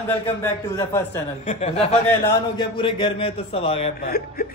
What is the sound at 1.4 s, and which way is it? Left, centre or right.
A man's voice, left.